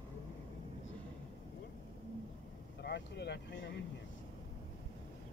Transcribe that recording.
ترى هاي كلها لاقحينها من هنا.